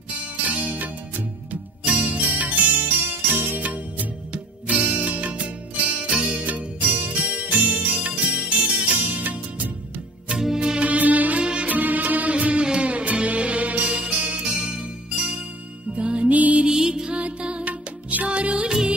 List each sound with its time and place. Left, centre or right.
0.5 s music: right
1.9 s music: right
2.8 s music: right
6.4 s music: right
9.1 s music: right
10.6 s music: right
10.9 s music: right
16.0 s music: right
16.6 s music: centre
18.7 s music: centre